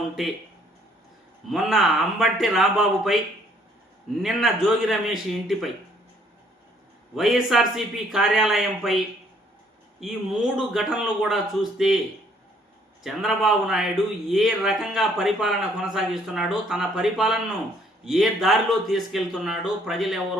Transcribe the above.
ఉంటే మొన్న అంబటి రాంబాబుపై, నిన్న జోగి రమేష్ ఇంటిపై, వైఎస్ఆర్సీపీ కార్యాలయంపై ఈ మూడు ఘటనలు కూడా చూస్తే చంద్రబాబు నాయుడు ఏ రకంగా పరిపాలన కొనసాగిస్తున్నాడో, తన పరిపాలనను ఏ దారిలో తీసుకెళ్తున్నాడో ప్రజలెవరు.